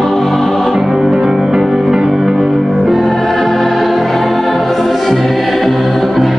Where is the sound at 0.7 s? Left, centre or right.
Centre.